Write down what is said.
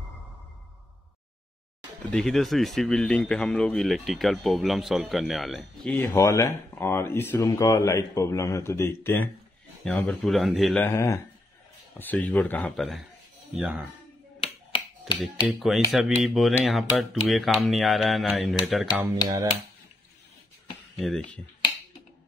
तो देखिए दोस्तों, इसी बिल्डिंग पे हम लोग electrical problem solve करने वाले हैं। ये हॉल है और इस रूम का लाइट प्रॉब्लम है। तो देखते हैं, यहाँ पर पूरा अंधेरा है और स्विच बोर्ड कहाँ पर है, यहाँ। तो देखते हैं कोई सा भी बोल रहे हैं, यहाँ पर 2A काम नहीं आ रहा है, ना इन्वर्टर काम नहीं आ रहा है। ये देखिए।